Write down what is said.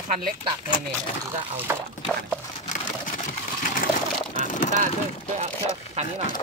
คันเล็กตักนี่นี่อ่ะพี่ต้าเอาช่วย อ่ะพี่ต้าช่วยเอาช่วยคันนี้หน่อย